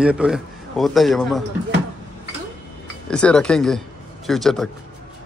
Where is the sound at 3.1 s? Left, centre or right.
Centre.